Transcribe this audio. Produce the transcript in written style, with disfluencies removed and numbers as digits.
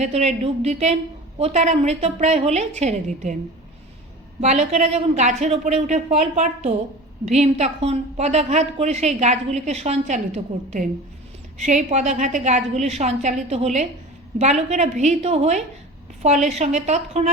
ভেতরে ডুব দিতেন ও তারা মৃতপ্রায় হলে ছেড়ে দিতেন। বালকেরা যখন গাছের ওপরে উঠে ফল পাড়ত, ভীম তখন পদাঘাত করে সেই গাছগুলিকে সঞ্চালিত করতেন। সেই পদাঘাতে গাছগুলি সঞ্চালিত হলে বালকেরা ভীত হয়ে ফলের সঙ্গে তৎক্ষণাৎ।